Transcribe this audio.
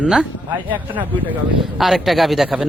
না? ভাই একটা না দুইটা গাভী দেখাবো। আরেকটা গাভী দেখাবেন।